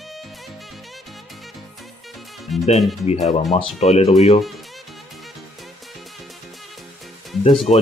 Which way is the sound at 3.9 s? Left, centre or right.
Left.